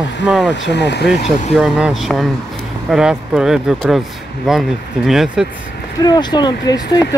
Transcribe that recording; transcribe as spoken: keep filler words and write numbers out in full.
Malo ćemo pričati o našem rasporedu kroz dvanaesti mjesec. Prvo što nam predstoji, to